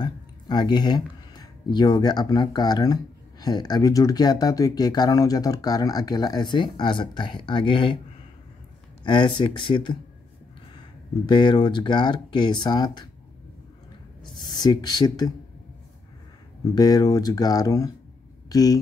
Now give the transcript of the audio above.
आगे है, ये हो गया अपना कारण है। अभी जुड़ के आता तो ये के कारण हो जाता और कारण अकेला ऐसे आ सकता है। आगे है, अशिक्षित बेरोजगार के साथ शिक्षित बेरोजगारों की।